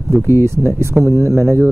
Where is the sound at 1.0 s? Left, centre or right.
Right.